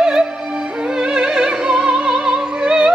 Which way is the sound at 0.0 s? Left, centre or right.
Centre.